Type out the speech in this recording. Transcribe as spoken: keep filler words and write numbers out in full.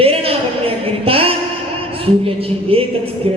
प्रेरणा बनण्याकरिता सूर्याची एकच किरण.